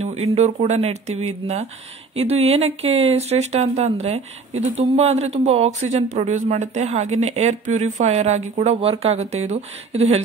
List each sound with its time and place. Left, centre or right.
0.0 s speech: right